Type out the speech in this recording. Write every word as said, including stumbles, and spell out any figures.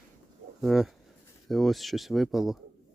А, це ось щось випало.